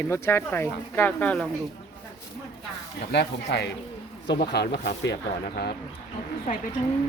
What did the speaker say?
รสชาติไปก็ลองดู อันดับแรกผมใส่ส้มมะขามมะขามเปียกก่อนนะครับ ใส่ไปทั้ง